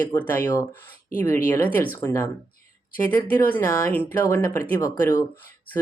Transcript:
చేకూరుతాయో ఈ వీడియోలో తెలుసుకుందాం. చతుర్థి రోజున ఇంట్లో ఉన్న ప్రతి ఒక్కరూ.